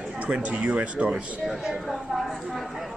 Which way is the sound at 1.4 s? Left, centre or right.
Centre.